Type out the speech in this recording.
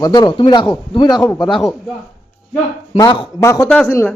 ধরো, তুমি রাখো, তুমি রাখো বাবা, রাখো। মা, মা কথা আছিল না।